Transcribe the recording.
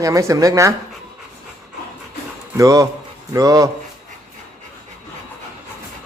ยังไม่สำนึกนะ ดู ดู